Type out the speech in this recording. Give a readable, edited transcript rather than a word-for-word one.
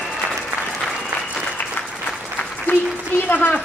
3.5.